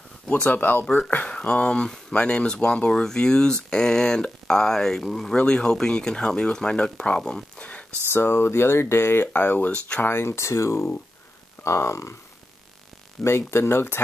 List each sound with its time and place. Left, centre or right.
0.3 s speech: left
0.8 s speech: centre
5.3 s speech: centre
8.1 s speech: left
10.0 s speech: left
13.2 s speech: left